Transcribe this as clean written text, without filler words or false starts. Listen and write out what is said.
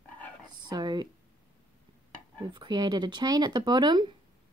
So we've created a chain at the bottom.